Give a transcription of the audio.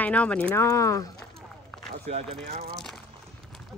ເນາະ ບັດນີ້ເນາະ. ເອົາເສື້ອເຈົ້ານີ້ ເອົາ ເອົາ.